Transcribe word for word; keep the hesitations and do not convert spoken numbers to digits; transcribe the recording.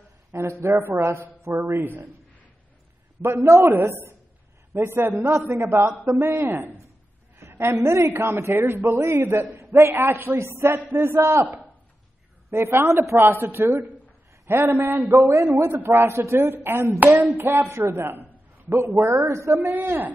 and it's there for us for a reason. But notice, they said nothing about the man. And many commentators believe that they actually set this up. They found a prostitute, had a man go in with the prostitute, and then capture them. But where's the man?